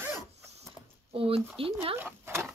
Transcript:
Und innen.